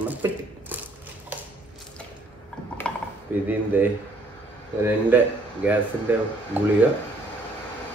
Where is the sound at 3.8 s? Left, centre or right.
Centre.